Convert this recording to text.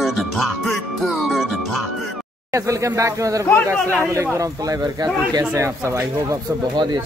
Welcome back to another vlog. अस्सलाम वालेकुम वरहमतुल्लाहि वबरकातुहू। कैसे हैं आप सब? I hope आप सब बहुत ही।